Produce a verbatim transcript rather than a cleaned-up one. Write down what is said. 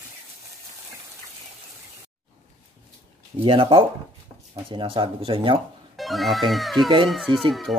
Yan na po ang sinasabi ko sa inyo, ang aking chicken sisig.